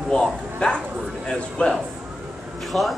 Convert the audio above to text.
Walk backward as well. Cut.